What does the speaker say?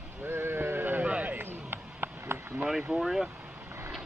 Hey. Got some money for you.